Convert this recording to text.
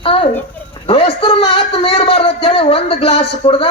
ದೋಸ್ತರ ಮಾತು ಮೀರ್ಬಾರ್ದು ಅಂತೇಳಿ ಒಂದ್ ಗ್ಲಾಸ್ ಕುಡ್ದ.